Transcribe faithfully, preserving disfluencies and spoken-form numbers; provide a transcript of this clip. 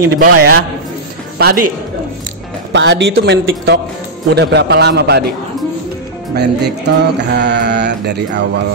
Di bawah ya. Pak Adi, Pak Adi itu main TikTok udah berapa lama, Pak Adi? Main TikTok ha, dari awal.